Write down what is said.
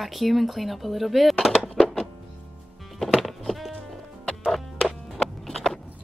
Vacuum and clean up a little bit.